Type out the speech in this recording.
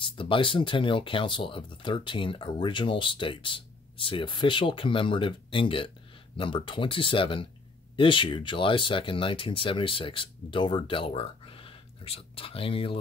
It's the Bicentennial Council of the 13 Original States. It's the official commemorative ingot, number 27, issued July 2nd, 1976, Dover, Delaware. There's a tiny little